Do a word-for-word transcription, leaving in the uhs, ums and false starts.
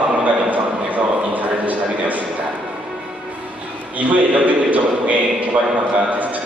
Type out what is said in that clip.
박물관 영상을 통해서 인사를 대신하게 되었습니다. 이후에 예정된 일정을 통해 개발 현황과 테스트.